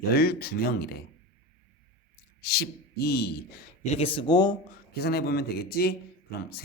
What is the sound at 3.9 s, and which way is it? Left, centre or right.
Speech, centre.